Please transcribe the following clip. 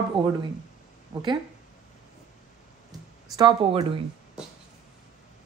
Overdoing, okay? Stop overdoing.